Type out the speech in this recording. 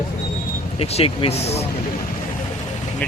121.